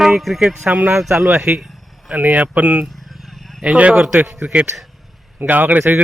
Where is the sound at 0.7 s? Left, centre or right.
Right.